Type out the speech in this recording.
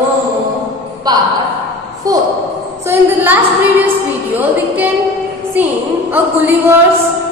Part 4. So in the last previous video we can see a Gulliver's.